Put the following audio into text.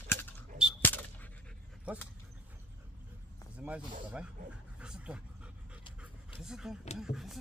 Força. Fazer mais uma, tá bem? Força, Tom. Força, Tom. Força.